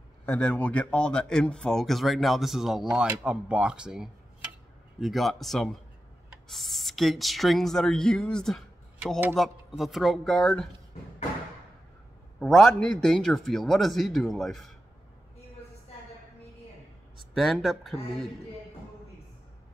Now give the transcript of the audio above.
And then we'll get all the info, because right now this is a live unboxing. You got some skate strings that are used to hold up the throat guard. Rodney Dangerfield, what does he do in life? He was a stand-up comedian. Stand-up comedian. And he did movies.